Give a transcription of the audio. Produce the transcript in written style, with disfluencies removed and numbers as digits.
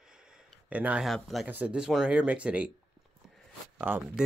And I have, like I said, this one right here makes it 8.